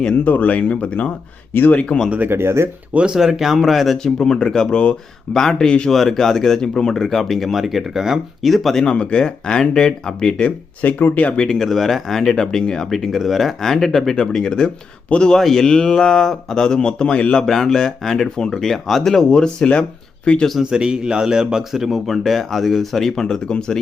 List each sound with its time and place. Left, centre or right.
0.3 s speech: left
2.0 s speech: right
2.3 s speech: right
2.9 s speech: right
3.2 s a man's voice: centre
4.0 s a man's voice: centre
8.5 s a man's voice: centre
8.8 s speech: centre
10.8 s speech: left
11.3 s speech: centre
11.6 s a man's voice: centre; by 20.5 s left
20.6 s a man's voice: centre